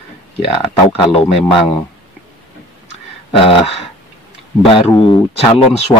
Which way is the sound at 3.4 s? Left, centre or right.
Centre.